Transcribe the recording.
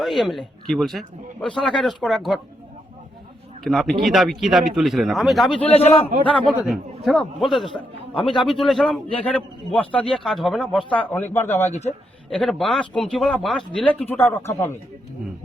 ওই এমএলএ। কি বলছে? ওই শালাকে অ্যারেস্ট করো এক ঘর। কিন্তু আপনি কি দাবি তুলেছিলেন আপনি? আমি দাবি তুলেছিলাম, দাঁড়া বলতে দে, বলতে দে স্যার। আমি দাবি তুলেছিলাম যে এখানে বস্তা দিয়ে কাজ হবে না, বস্তা অনেকবার দেওয়া গেছে, এখানে বাঁশ কমচিওয়ালা বাঁশ দিলে কিছুটা রক্ষা পাবে।